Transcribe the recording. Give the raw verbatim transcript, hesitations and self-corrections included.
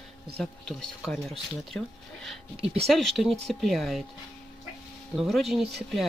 Запуталась в камеру, смотрю. И писали, что не цепляет. Но вроде не цепляет.